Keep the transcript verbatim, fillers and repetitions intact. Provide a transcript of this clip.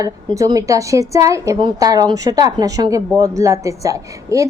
জমিটা সে চায় এবং তার অংশটা আপনার সঙ্গে বদলাতে চায়। এ।